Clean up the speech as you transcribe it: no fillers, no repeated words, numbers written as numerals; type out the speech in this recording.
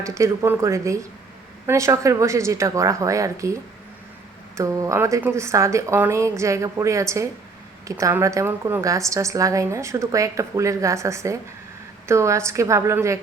মাটিতে রোপণ করে দেই, মানে শখের বসে যেটা করা হয় আর কি। তো আমাদের কিন্তু ছাদে অনেক জায়গা পড়ে আছে, কিন্তু আমরা তেমন কোনো গাছ টাছ লাগাই না, শুধু কয়েকটা ফুলের গাছ আছে। তো আজকে ভাবলাম যে।